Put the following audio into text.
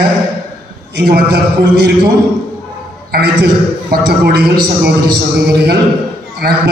இங்கு வந்த குழுமியிருக்கும் அனைத்து பக்த கோடிகள், சகோதரி சகோதரிகள், நண்பர்கள்.